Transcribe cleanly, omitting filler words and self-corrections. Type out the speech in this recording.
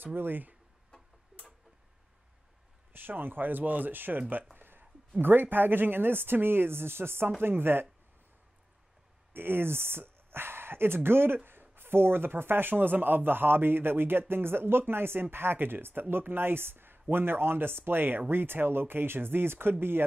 It's really showing quite as well as it should, but great packaging. And this to me is just something that is, it's good for the professionalism of the hobby that we get things that look nice in packages, that look nice when they're on display at retail locations. These could be